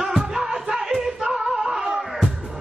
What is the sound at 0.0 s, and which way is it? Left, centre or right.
Music, centre.